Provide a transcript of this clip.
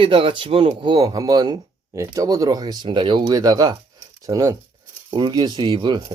에다가 집어넣고 한번 쪄보도록 하겠습니다. 여 위에다가 저는 올개수 잎을